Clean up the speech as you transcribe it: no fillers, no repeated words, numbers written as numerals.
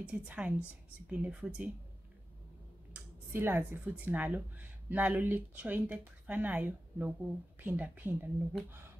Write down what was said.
Times siphinde futhi silazi futhi nalo lisho into efanayo nokuphindaphinda.